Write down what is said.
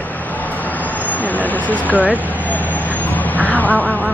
Yeah, this is good. Ow, ow, ow, ow.